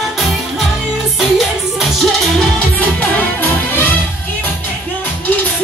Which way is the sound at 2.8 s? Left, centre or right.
Left.